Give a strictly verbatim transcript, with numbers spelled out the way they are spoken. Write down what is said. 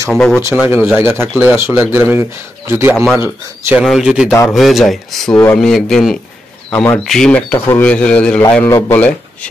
সম্ভব হচ্ছে না, কিন্তু জায়গা থাকলে আসলে একদিন আমি যদি আমার চ্যানেল যদি দাঁড় হয়ে যায়, সো আমি একদিন আমার ড্রিম একটা খরগোশ লায়ন লব বলে।